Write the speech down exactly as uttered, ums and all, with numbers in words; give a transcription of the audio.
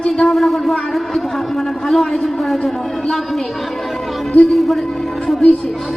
চিন্তা ভাবনা করবো আর একটু মানে ভালো আয়োজন করার জন্য, লাভ নেই, দুই দিন পরে সবই শেষ।